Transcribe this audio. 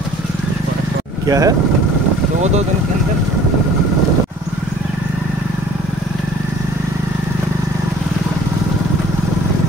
क्या है? 2-2 दिन के अंदर।